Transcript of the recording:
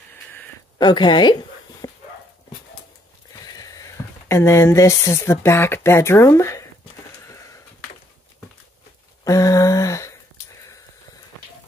Okay. And then this is the back bedroom.